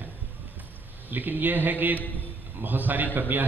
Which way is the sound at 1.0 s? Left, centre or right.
Right.